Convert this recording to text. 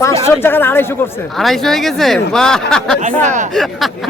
500 টাকা 250 করছে। 250 হয়ে গেছে, বাহ।